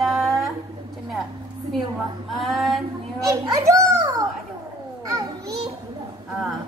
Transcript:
Macam ya. Bismillahirrahmanirrahim. Eh, aduh. Aduh. Ai. Ha.